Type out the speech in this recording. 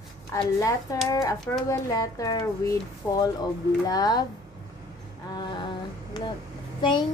A letter, a farewell letter with full of love. Thank